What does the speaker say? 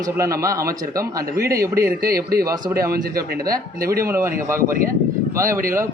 நம்ம அமைச்சிருக்கோம். அந்த வீடு எப்படி இருக்குது, எப்படி வாஸ்துபடி அமைஞ்சிருக்கு அப்படின்றத இந்த வீடியோ மூலமாக நீங்கள் பார்க்க போகிறீங்க. வாங்க வீடியோவில்.